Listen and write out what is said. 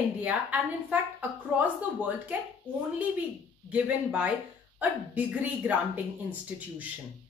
India and in fact across the world can only be given by a degree granting institution.